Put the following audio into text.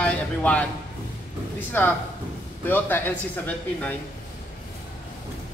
Hi everyone. This is a Toyota LC79.